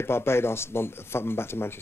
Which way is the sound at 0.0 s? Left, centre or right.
Left.